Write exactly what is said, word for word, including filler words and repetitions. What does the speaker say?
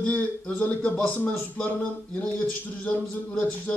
Özellikle basın mensuplarının, yine yetiştiricilerimizin, üreticilerimizin